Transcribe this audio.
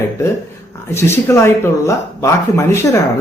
ശിശുക്കളായിട്ടുള്ള ബാക്കി മനുഷ്യരാണ്.